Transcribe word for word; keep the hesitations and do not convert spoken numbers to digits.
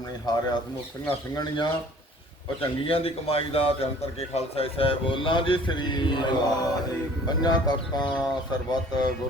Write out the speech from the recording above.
ہاریا سموہ سنگھاں سنگھنیاں اوہ چنگیاں دی کمائی دا تے انتر کے خالصہ صاحب۔ بولاں جی سری واہگرو۔ پنجاں تختاں سربت گر۔